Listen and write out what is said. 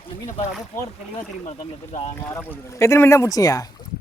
அந்த மீனை பாரு, அப்படியே போகிறது தெளிவாக தெரியுமா? தண்ணியில் தெரியுதா? நேராக போகுது. எத்தனை மீன் தான் பிடிச்சிங்க?